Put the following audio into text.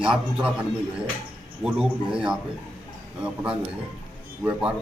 यहाँ पे उत्तराखंड में जो है वो लोग जो है यहाँ पे अपना जो है व्यापार।